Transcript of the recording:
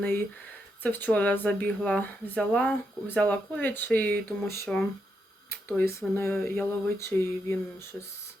Це вчора забігла, взяла курячий, тому що той свино-яловичий, він щось.